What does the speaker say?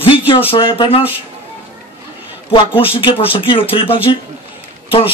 Δίκαιος ο έπαινος που ακούστηκε προς τον κύριο Τρύπατζη, τον